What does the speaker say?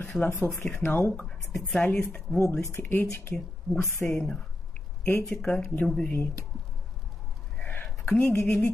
Философских наук, специалист в области этики Гусейнов. Этика любви. В книге